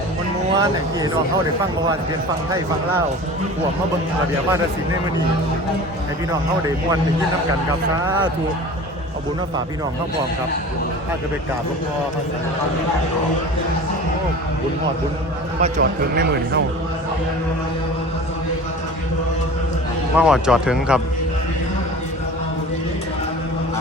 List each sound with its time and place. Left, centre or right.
0.6 s speech: centre
15.6 s speech: right
20.1 s speech: centre